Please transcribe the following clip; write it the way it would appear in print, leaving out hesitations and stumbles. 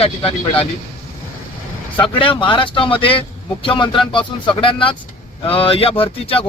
या ठिकाणी मिळाली. सगळ्या महाराष्ट्रामध्ये मुख्यमंत्र्यांपासून सगळ्यांनाच या भरतीच्या.